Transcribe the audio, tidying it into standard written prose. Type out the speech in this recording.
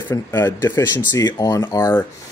deficiency on our